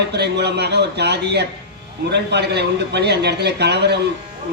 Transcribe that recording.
துறை மூலமாக ஒரு ஜாதிய முரண்பாடுகளை உண்டு பண்ணி அந்த இடத்துல கலவரம்.